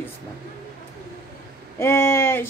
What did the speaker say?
É,